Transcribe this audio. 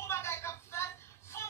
Bagay k ap fèt, fanm.